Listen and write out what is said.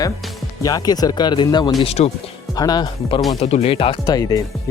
ಯಾಕೆ ಸರ್ಕಾರದಿಂದ ಒಂದಿಷ್ಟು ಹಣ ಬರುವಂಥದ್ದು ಲೇಟ್ ಆಗ್ತಾ ಇದೆ?